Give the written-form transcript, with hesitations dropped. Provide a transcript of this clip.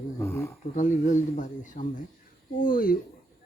Totally বাড়ির সামনে ওই।